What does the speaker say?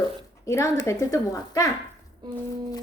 2라운드 배틀 또 뭐 할까?